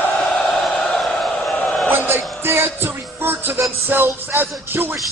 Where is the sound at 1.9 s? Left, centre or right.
Right.